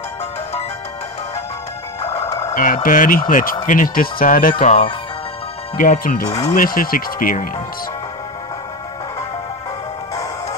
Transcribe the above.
Alright, buddy, let's finish this Psyduck off. Got some delicious experience.